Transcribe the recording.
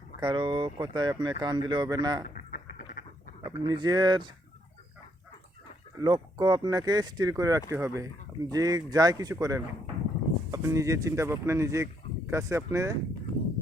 কারো কথায় আপনি কান দিলে হবে না। আপনি নিজের লক্ষ্য আপনাকে স্থির করে রাখতে হবে। আপনি যে যাই কিছু করেন, আপনি নিজের চিন্তা ভাবনা নিজের কাছে আপনি।